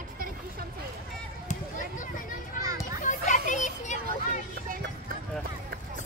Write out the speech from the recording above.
Nic nie mówisz.